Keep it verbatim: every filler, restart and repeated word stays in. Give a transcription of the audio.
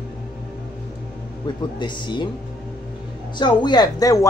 We put the C. So we have the